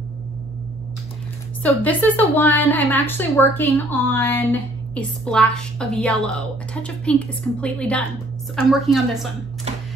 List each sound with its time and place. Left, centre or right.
1.6 s a woman's voice: centre